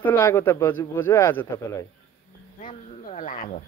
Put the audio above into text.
कस्तो लाग्यो त बोजू आज तपाईँलाई? राम्रो लाग्यो।